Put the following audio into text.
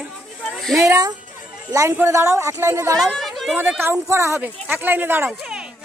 মেয়েরা লাইন করে দাঁড়াও, এক লাইনে দাঁড়াও, তোমাদের কাউন্ট করা হবে, এক লাইনে দাঁড়াও।